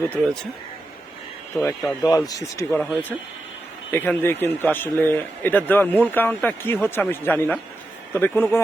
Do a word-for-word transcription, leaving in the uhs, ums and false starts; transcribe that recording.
রয়েছে। তো একটা দেওয়াল সৃষ্টি করা হয়েছে এখান দিয়ে, কিন্তু আসলে এটা দেওয়ার মূল কারণটা কি হচ্ছে আমি জানি না, তবে কোনো কোনো।